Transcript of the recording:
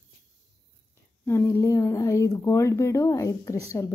ನಾನಿಲ್ಲಿ 5 ಗೋಲ್ಡ್ ಬೀಡು, 5 ಕ್ರಿಸ್ಟಲ್.